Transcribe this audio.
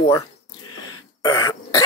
War.